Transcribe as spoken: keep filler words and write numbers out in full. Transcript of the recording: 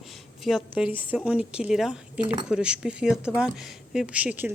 Fiyatları ise on iki lira elli kuruş bir fiyatı var ve bu şekilde.